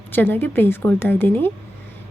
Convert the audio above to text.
ಚೆನ್ನಾಗಿ ಬೇಯಿಸ್ಕೊಳ್ತಾ ಇದ್ದೀನಿ.